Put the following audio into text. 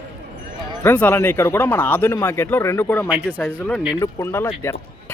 Friends, అలానే ఇక్కడ కూడా మన ఆధునిక మార్కెట్లో రెండు కూడా మంచి సైజులో నిండు కుండల.